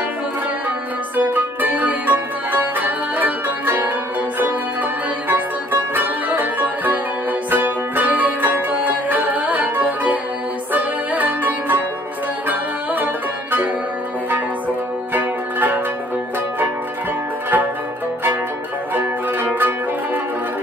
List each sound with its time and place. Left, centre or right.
1.1 s music: right
5.3 s music: right
15.1 s music: right
18.9 s music: right